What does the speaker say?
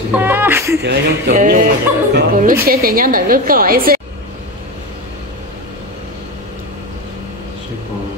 Của lúc xe thì nhau đợi lúc còi.